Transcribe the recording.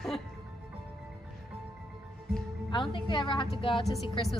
I don't think we ever have to go out to see Christmas.